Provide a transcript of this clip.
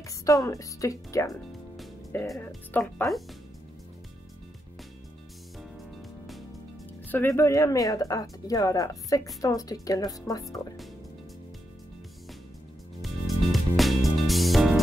16 stycken stolpar. Så vi börjar med att göra 16 stycken luftmaskor.